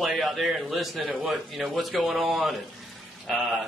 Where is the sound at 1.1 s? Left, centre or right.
Right.